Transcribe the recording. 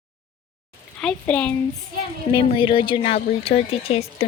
Hi friends, మేము ఈరోజు నాగుల చవితి చేస్తున్నాం.